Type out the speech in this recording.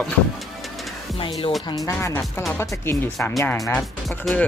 ไมโลทางด้านนะก็เราก็จะกินอยู่ 3 อย่างนะครับ ก็คือ